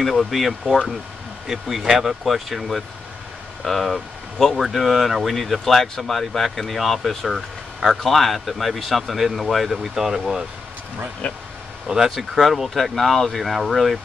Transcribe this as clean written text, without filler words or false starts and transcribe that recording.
That would be important if we have a question with what we're doing, or we need to flag somebody back in the office or our client that maybe something isn't the way that we thought it was. Right. Yep. Well, that's incredible technology, and I really